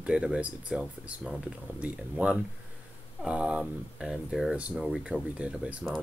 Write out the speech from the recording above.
Database itself is mounted on the N1, and there is no recovery database